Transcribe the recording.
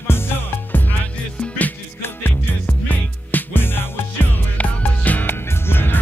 My tongue, I diss bitches 'cause they diss me. When I was young. When I was young. When I